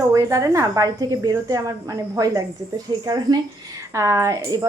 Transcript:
ওয়েদারে না বাড়ি থেকে বেরোতে আমার মানে ভয় লাগছে, তো সেই কারণে।